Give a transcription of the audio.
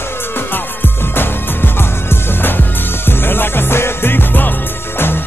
Obstacle. And like I said before.